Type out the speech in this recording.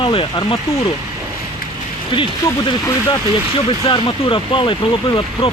Арматуру. Скажіть, хто буде відповідати, якщо би ця арматура впала і проломила?